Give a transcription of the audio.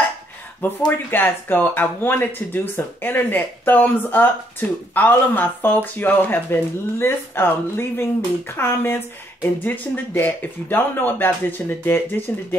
Before you guys go, I wanted to do some internet thumbs up to all of my folks. You all have been leaving me comments in Ditching the Debt. If you don't know about Ditching the Debt, Ditching the Debt.